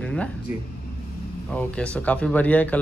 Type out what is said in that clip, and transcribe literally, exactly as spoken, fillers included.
ना? जी। ओके, सो काफ़ी बढ़िया है।